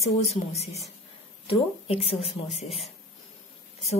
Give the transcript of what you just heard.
Exosmosis. Through exosmosis. So